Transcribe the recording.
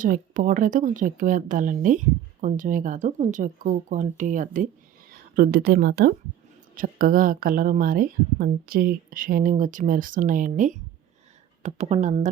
కొంచెం పౌడర్ అయితే కొంచెం ఎక్కువ వేద్దాలండి, కొంచెమే కాదు కొంచెం ఎక్కువ క్వాంటిటీ అద్ది రుద్దితే మాత్రం చక్కగా కలర్ మారి మంచి షైనింగ్ వచ్చి మెరుస్తున్నాయండి. తప్పకుండా అందరూ.